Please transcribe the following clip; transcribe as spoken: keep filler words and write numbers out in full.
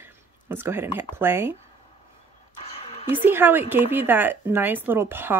Let's go ahead and hit play. You see how it gave you that nice little pop?